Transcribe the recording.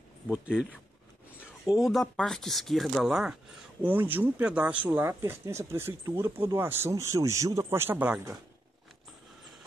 Botelho, ou da parte esquerda lá, onde um pedaço lá pertence à prefeitura por doação do seu Gil da Costa Braga.